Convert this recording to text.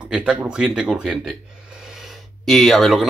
Está crujiente, crujiente. Y a ver, lo que no